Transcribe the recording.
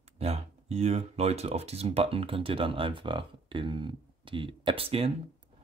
Ja, hier, Leute, auf diesem Button könnt ihr dann einfach in die Apps gehen.